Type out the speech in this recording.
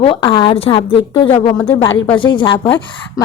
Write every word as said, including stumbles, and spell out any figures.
আর ঝাঁপ দেখতেও যাবো, আমাদের বাড়ির পাশেই ঝাঁপ হয়।